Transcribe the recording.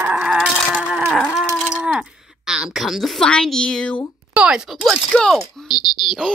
I'm come to find you. Guys, let's go!